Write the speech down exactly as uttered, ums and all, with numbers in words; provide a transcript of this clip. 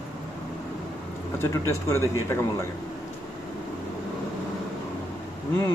আচ্ছা, একটু টেস্ট করে দেখি এটা কেমন লাগে। হুম।